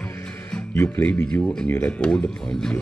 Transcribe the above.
You play video and you let all the point video.